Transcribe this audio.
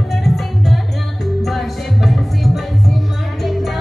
ಸಿಂಗಾರ ಭಾಷೆ ಬಳಸಿ ಬಳಸಿ.